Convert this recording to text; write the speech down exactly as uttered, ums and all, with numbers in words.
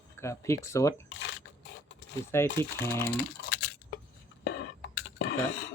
ก็พริกสด สิใส่พริกแห้ง ก็